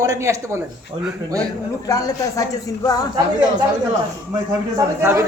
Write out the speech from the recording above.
ওরে নিয়ে আসতে বলেন। ওই লোকটা আনলে তার সাইডে চিনবা। চাবি।